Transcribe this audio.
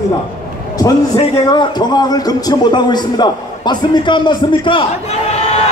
전 세계가 경악을 금치 못하고 있습니다. 맞습니까? 안 맞습니까?